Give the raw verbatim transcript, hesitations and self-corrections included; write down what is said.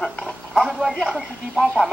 Je dois dire que tu t'y prends pas mal.